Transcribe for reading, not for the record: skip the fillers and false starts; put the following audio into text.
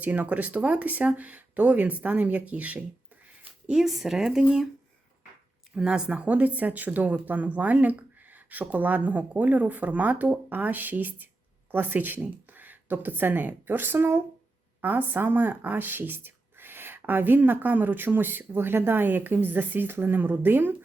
Постійно користуватися, то він стане м'якіший. І всередині у нас знаходиться чудовий планувальник шоколадного кольору формату А6 класичний. Тобто це не personal, а саме А6. А він на камеру чомусь виглядає якимсь засвітленим рудим.